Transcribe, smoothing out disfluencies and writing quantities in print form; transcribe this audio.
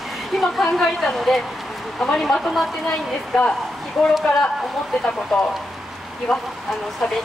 今考えたのであまりまとまってないんですが、日頃から思ってたことを喋